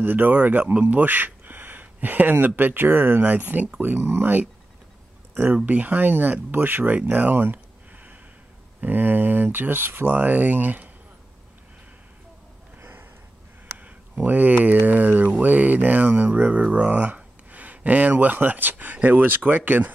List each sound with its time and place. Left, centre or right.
0.0 s speech: right
5.7 s speech: right
7.1 s a sound: right
8.8 s speech: right
14.2 s speech: right